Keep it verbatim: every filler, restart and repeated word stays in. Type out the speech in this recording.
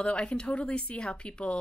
Although I can totally see how people